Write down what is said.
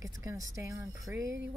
It's going to stay on pretty well.